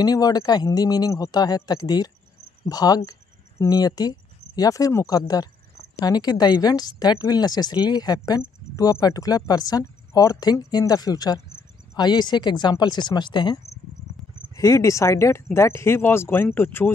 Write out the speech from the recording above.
Destiny word का Hindi meaning होता है तकदीर, भाग्य, नियति या फिर मुकद्दर, यानी कि the events that will necessarily happen to a particular person or thing in the future. आइए इसे एक एग्जांपल से समझते हैं। He decided that he was going to choose।